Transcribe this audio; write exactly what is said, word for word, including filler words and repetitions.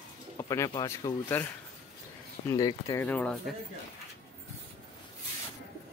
अपने पास कबूतर, देखते हैं इन्हें उड़ा के।